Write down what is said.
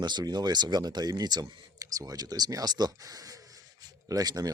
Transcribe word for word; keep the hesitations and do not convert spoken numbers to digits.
Sulinowo jest owiane tajemnicą. Słuchajcie, to jest miasto, leśne miasto.